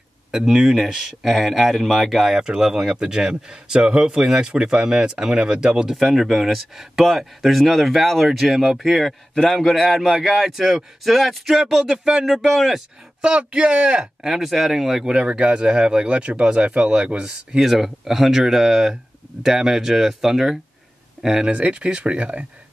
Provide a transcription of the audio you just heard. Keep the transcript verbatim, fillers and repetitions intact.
noonish and added my guy after leveling up the gym. So hopefully in the next forty-five minutes, I'm gonna have a double defender bonus, but there's another Valor gym up here that I'm gonna add my guy to. So that's triple defender bonus. Fuck yeah! And I'm just adding like whatever guys I have. Like Electabuzz, I felt like was, he has a hundred uh, damage uh, thunder, and his H P is pretty high.